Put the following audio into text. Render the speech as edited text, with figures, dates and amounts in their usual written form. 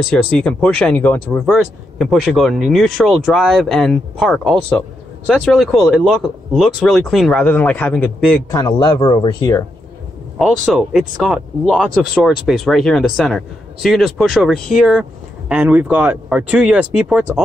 Here, so you can push it and you go into reverse, you can push it, go into neutral, drive, and park also. So that's really cool. It looks really clean rather than like having a big kind of lever over here. Also, it's got lots of storage space right here in the center. So you can just push over here, and we've got our two USB ports.